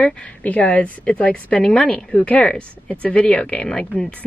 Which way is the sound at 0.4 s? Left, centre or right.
Left.